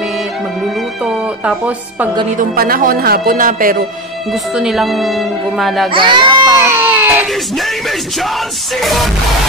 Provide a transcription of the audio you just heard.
Magluluto. Tapos, pag ganitong panahon, hapon na, pero gusto nilang gumala-gala pa. His name is John C.